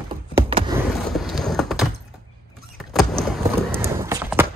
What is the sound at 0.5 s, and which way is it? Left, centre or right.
Vehicle, centre.